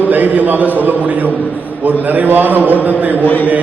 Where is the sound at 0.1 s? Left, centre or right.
Right.